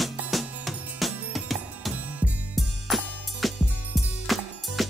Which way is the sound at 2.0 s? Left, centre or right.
Right.